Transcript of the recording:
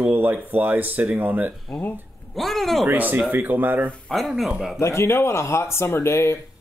Like flies sitting on it. Mm-hmm. Well, I don't know about that. Greasy fecal matter. I don't know about that. Like, you know, on a hot summer day,